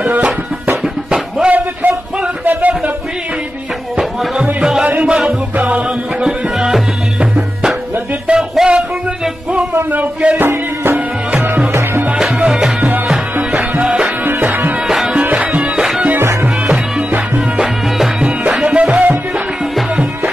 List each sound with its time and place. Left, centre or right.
0.0 s music: right
1.5 s a sound: right
4.6 s music: centre
9.8 s a sound: right
10.5 s music: right
12.4 s music: centre
13.7 s music: centre
14.2 s music: right
14.9 s music: centre
15.1 s music: right
17.6 s music: centre
18.6 s music: centre